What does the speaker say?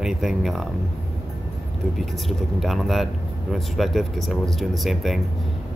Anything that would be considered looking down on that from his perspective, because everyone's doing the same thing.